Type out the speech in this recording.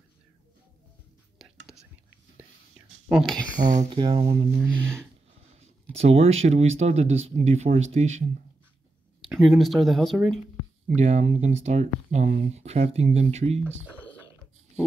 That doesn't even. Okay. Oh, okay, I don't want to know anymore. So where should we start the deforestation? You're gonna start the house already? Yeah, I'm gonna start crafting them trees.